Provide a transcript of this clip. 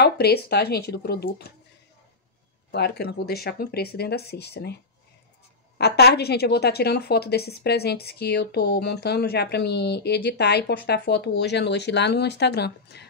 O preço, tá, gente, do produto. Claro que eu não vou deixar com preço dentro da cesta, né? À tarde, gente, eu vou estar tirando foto desses presentes que eu tô montando já pra mim editar e postar foto hoje à noite lá no Instagram.